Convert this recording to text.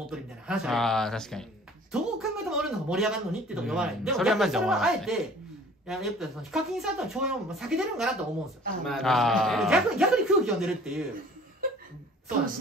っとるみたいな話ああ、確かに。どう考えても俺の方が盛り上がるのにっていうとこ呼ばない。でもそれはマジで逆にそれはあえて、やっぱそのヒカキンさんとの共演を避けてるんかなと思うんですよ。まあ逆に空気読んでるっていう。そうなんです。